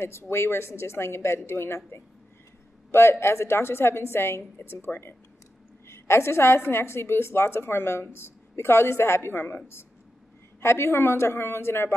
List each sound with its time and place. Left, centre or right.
0.0 s a woman's voice: left
2.9 s a woman's voice: left
10.6 s a woman's voice: left